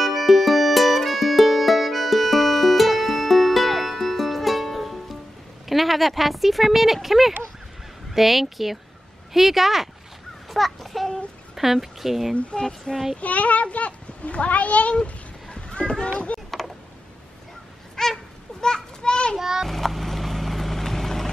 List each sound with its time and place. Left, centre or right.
0.0 s music: centre
5.7 s speech: centre
12.4 s speech: left
12.6 s speech: left
13.2 s a child's voice: left
15.5 s cat: left
17.9 s a sound: centre
18.6 s children playing: left
19.3 s speech: centre
19.7 s vehicle: centre